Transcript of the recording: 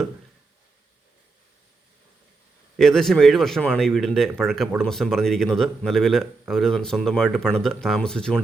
ഏകദേശം 7 വർഷമാണ് ഈ വീടിന്റെ പഴക്കം ഉടമസ്ഥൻ പറഞ്ഞിരിക്കുന്നത്. നിലവിൽ അവർ സ്വന്തമായിട്ട് പണിത് താമസിച്ചുകൊണ്ട്.